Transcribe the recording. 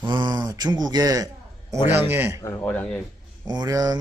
중국의 오량액. 오량액. 오량.